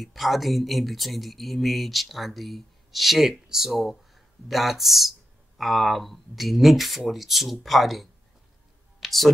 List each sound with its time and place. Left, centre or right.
0.0 s speech: centre